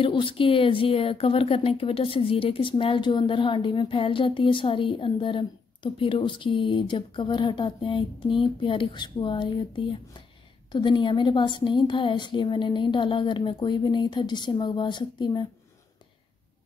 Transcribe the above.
फिर उसके कवर करने की वजह से ज़ीरे की स्मेल जो अंदर हांडी में फैल जाती है सारी अंदर, तो फिर उसकी जब कवर हटाते हैं इतनी प्यारी खुशबू आ रही होती है। तो धनिया मेरे पास नहीं था इसलिए मैंने नहीं डाला, घर में कोई भी नहीं था जिससे मंगवा सकती मैं।